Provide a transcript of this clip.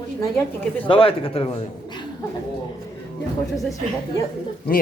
Я тільки без Давайте, Катерина Володимирівна. Я хочу заспівати. Ні.